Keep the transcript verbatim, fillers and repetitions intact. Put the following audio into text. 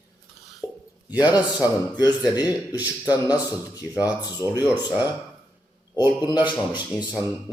Yarasanın gözleri ışıktan nasıl ki rahatsız oluyorsa, olgunlaşmamış insanın.